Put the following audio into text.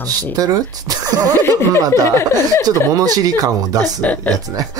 知ってるっつって。また、ちょっと物知り感を出すやつね。